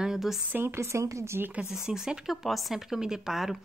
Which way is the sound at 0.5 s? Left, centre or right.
Right.